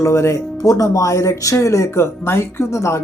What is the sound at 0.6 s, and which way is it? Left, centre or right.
Speech, left.